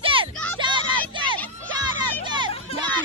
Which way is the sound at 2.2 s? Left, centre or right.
Centre.